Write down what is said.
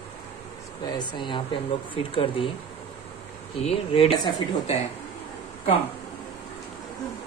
इसको ऐसा यहाँ पे हम लोग फिट कर दिए, ये रेड ऐसा फिट होता है कम।